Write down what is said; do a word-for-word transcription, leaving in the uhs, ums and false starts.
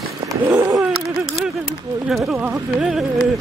कोई है वहाँ पे?